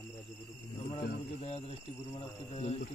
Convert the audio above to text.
हमारा गुरु की दया दृष्टि, गुरु महाराज की दया दृष्टि।